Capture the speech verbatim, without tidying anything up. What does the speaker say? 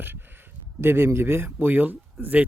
Dediğim gibi bu yıl zeytin.